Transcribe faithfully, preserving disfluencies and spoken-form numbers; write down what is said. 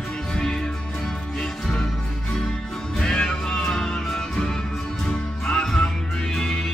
Can feel His presence from heaven above. My hungry.